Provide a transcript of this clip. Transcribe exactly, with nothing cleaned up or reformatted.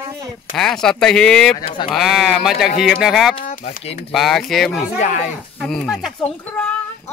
ฮะสัตหีบมามาจากหีบนะครับ มากิน ปลาเค็ม อันนี้มาจากสงขลา